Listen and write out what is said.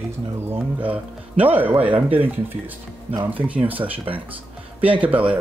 He's no longer... No, wait, I'm getting confused. No, I'm thinking of Sasha Banks. Bianca Belair.